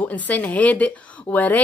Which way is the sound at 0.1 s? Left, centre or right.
Left.